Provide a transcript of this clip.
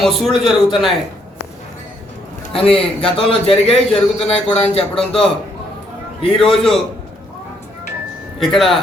వసూళ్లు జరుగుతున్నాయి అని గతంలో జరిగాయి, జరుగుతున్నాయి కూడా అని చెప్పడంతో ఈరోజు ఇక్కడ.